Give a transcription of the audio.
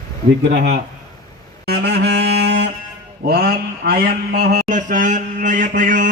విగ్రహ నమః. ఓం అయం మహోసాన్వయపయో.